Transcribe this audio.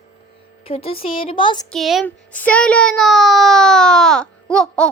Kötü sihirbaz kim? Selena.